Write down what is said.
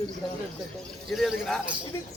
இது எதுக்குடா? இது.